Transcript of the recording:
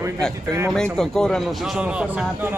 Ecco, per il momento ancora non si sono fermati.